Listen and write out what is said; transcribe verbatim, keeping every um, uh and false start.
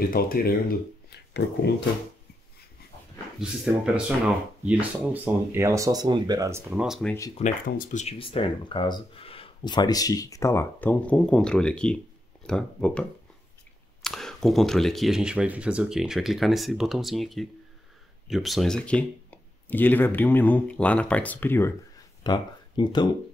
Ele está alterando por conta do sistema operacional. E eles só são, elas só são liberadas para nós quando a gente conecta um dispositivo externo, no caso, o Fire Stick que está lá. Então, com o controle aqui, tá? Opa! Com o controle aqui, a gente vai fazer o quê? A gente vai clicar nesse botãozinho aqui de opções aqui, e ele vai abrir um menu lá na parte superior, tá? Então,